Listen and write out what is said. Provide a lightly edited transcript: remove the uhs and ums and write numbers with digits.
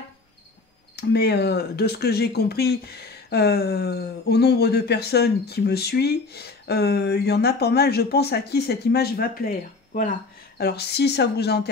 Mais de ce que j'ai compris, au nombre de personnes qui me suivent, il y en a pas mal, je pense, à qui cette image va plaire. Voilà. Alors si ça vous intéresse,